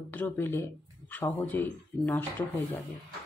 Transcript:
রৌদ্র পেলে সহজেই নষ্ট হয়ে যাবে।